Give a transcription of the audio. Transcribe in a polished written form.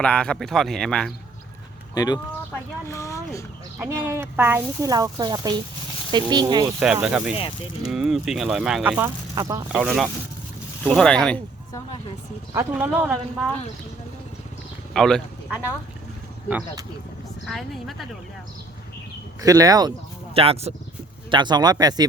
ลาครับไปทอดแหมาไหนดู อ๋อปลายอดน้อย อันเนี้ยปลานี่ที่เราเคยเอาไปปิ้งไง โอ้แซ่บเลยครับนี่ ปิ้งอร่อยมากเลย เอาปะเอาปะ เอาแล้วเนาะถุงเท่าไหร่ครับนี่ 250 เอาถุงละโลละเป็นบ้า เอาเลย อ่ะเนาะ ขายในมาตรโดดแล้ว ขึ้นแล้วจาก280